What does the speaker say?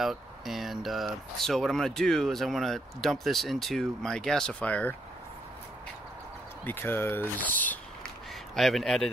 Out. And so what I'm going to do is I want to dump this into my gasifier because I haven't added